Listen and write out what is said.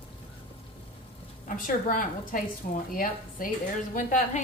I'm sure Bryant will taste one. Yep, see, there's went that hand.